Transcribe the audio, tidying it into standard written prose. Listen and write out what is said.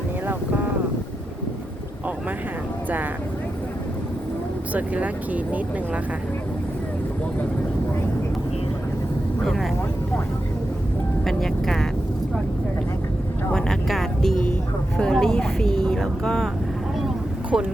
นี้เราก็ ออกมาห่างจาก Circular Quay นิดนึงแล้วค่ะ นี่แหละ บรรยากาศ วันอากาศดีเฟอร์รี่ฟรี แล้วก็ คน